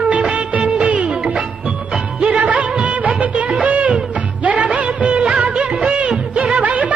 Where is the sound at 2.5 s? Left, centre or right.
Right.